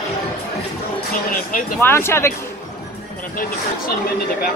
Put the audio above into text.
So when I played the Why don't you have the... When I played the first time into the back.